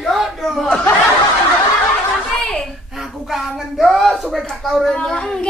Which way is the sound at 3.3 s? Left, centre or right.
Centre.